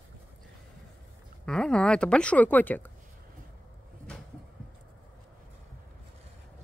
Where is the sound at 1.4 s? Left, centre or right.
Centre.